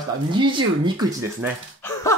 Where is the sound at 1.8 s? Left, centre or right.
Centre.